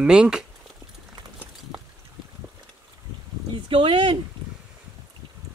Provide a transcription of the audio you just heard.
Mink. He's going in.